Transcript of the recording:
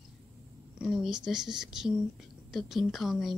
Anyways, this is the King Kong I